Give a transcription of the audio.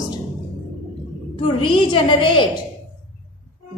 To regenerate.